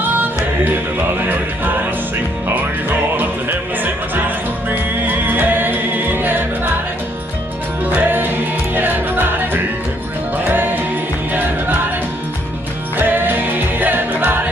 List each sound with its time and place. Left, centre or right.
0.1 s music: right
3.2 s music: right
7.8 s music: right
12.9 s music: right